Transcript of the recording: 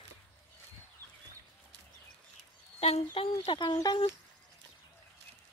Tongue tongue tongue tongue.